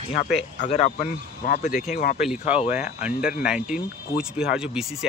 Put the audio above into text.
यहाँ पे अगर अपन वहाँ पे देखेंगे, वहाँ पे लिखा हुआ है अंडर 19 कूच बिहार जो BCCI।